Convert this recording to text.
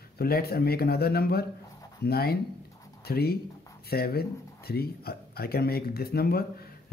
So let's make another number, 9 3 7 3. I can make this number.